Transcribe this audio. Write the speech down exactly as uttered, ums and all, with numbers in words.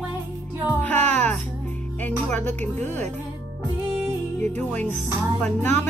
Ha, and you are looking good. You're doing phenomenal.